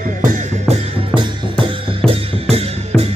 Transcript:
(no speech)